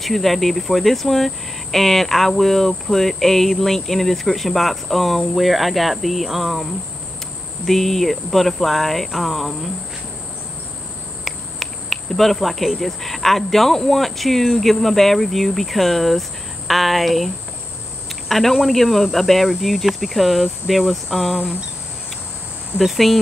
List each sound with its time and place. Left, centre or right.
0.0 s speech: centre
11.2 s speech: centre
18.3 s speech: centre
19.6 s cricket: centre
20.9 s speech: centre
21.4 s speech: right
22.8 s speech: centre